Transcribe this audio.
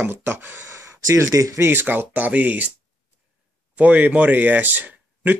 Mutta silti 5/5. Voi morjes. Nyt.